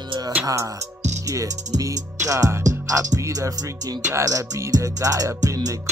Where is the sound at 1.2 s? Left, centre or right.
Right.